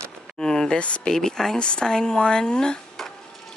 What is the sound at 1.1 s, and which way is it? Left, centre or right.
Speech, centre.